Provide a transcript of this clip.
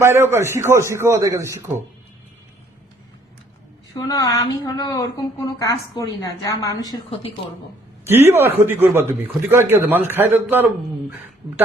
বাইরেও করে, শিখো শিখো, ওদের কাছে শিখো। শোনো, আমি হলো ওরকম কোনো কাজ করি না যা মানুষের ক্ষতি করব। কি বাবা ক্ষতি করবা তুমি? ক্ষতি করা কি আছে? মানুষ খাইলে তো আর।